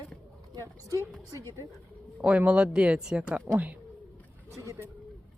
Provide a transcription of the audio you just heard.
Ні, стій, сидіти. Ой, молодець яка. Ой. Сидіти.